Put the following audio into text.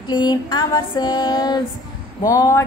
Clean ourselves. What?